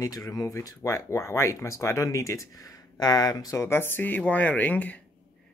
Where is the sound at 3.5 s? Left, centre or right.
Left.